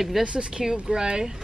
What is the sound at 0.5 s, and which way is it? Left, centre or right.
Speech, right.